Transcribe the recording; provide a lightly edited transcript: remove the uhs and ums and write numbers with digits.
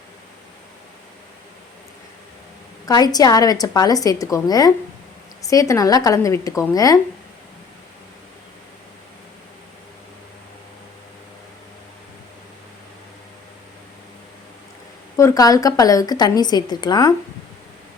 காய்ச்சி ஆற வச்ச பாலை சேர்த்துக்கோங்க. சேர்த்து நல்லா கலந்து விட்டுக்கோங்க. இப்போ ஒரு 1/4 கப் அளவுக்கு தண்ணி சேர்த்துக்கலாம்.